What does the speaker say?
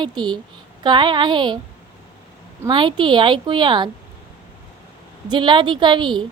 माहिती काय आहे? माहिती ऐकूयात. जिल्हाधिकारी.